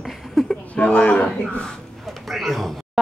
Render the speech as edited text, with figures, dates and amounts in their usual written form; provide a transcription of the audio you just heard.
See you later. Bam.